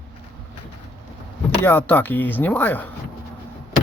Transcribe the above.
Я так її знімаю.